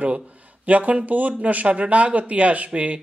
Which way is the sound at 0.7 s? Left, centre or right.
Right.